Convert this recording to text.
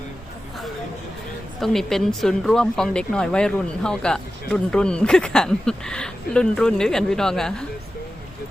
ตรงนี้เป็นศูนย์ร่วมของเด็กหน่อยวัยรุ่นเฮากะรุ่นรุ่นคือกัน รุ่นรุ่นคือกันพี่น้องอะ